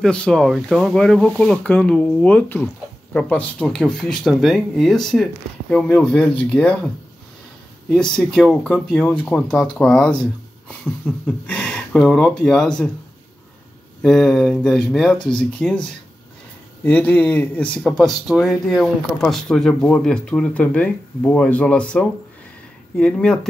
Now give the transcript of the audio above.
Pessoal, então agora eu vou colocando o outro capacitor que eu fiz também. Esse é o meu velho de guerra. Esse que é o campeão de contato com a Ásia, com a Europa e Ásia, em 10 metros e 15. Esse capacitor, ele é um capacitor de boa abertura também, boa isolação, e ele me atende.